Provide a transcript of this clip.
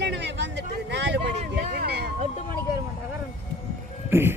வந்துட்டு 4 மணிக்கு. 8 மணிக்கு வர மாட்டாங்க.